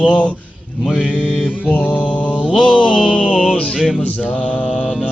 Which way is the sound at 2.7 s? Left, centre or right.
Right.